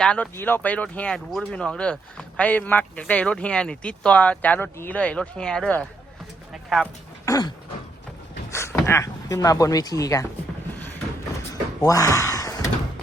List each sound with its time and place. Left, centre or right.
0.0 s speech: centre
7.3 s a sound: centre
8.4 s speech: centre
11.8 s door: centre